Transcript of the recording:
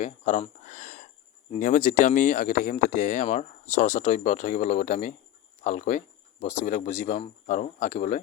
কাৰণ নিয়মিত যেতিয়া আমি আঁকি থাকিম, তেতিয়াহে আমাৰ চৰ্চাটো অব্যাহত থাকিব, লগতে আমি ভালকৈ বস্তুবিলাক বুজি পাম আৰু আঁকিবলৈ।